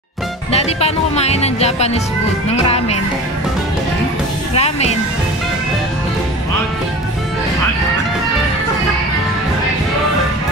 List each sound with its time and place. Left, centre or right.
0.5 s speech: centre
4.6 s music: centre